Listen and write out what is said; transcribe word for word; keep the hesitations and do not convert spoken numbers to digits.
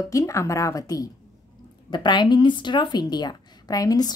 In Amaravati. The Prime Minister of India. Prime Minister.